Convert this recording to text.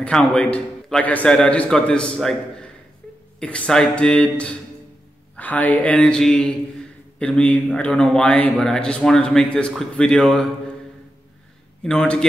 I can't wait. Like I said, I just got this like excited, high energy in me. I don't know why, but I just wanted to make this quick video, you know, to